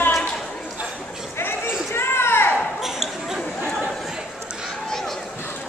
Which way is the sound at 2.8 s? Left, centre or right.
Centre.